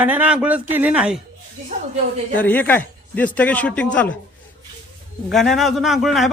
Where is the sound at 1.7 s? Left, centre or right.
Right.